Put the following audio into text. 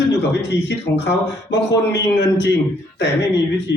ขึ้นอยู่กับวิธีคิดของเขา บางคนมีเงินจริง แต่ไม่มีวิธี